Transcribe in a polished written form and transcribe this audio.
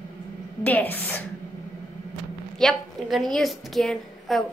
This. Yep, I'm gonna use it again. Oh.